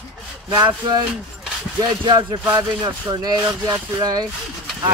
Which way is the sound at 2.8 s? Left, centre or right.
Right.